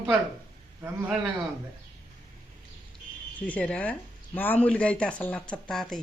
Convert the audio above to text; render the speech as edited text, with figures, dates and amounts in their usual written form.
Super, బ్రహ్మాండంగా ఉంది. చూసారా, మామూలుగా అయితే అసలు నచ్చదు తాతయ్య.